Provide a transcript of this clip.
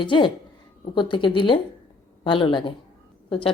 ভেজে উপর থেকে দিলে ভালো লাগে। তো।